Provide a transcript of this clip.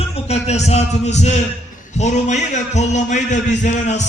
Mukaddesatımızı korumayı ve kollamayı da bizlere nasip.